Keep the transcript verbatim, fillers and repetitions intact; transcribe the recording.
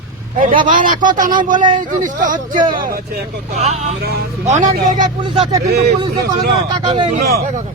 এই ড্রাইভার একতা নাই বলে এই জিনিসটা হচ্ছে। অনেক জায়গায় পুলিশ আছে, কিন্তু পুলিশে কোনো টাকা নেই।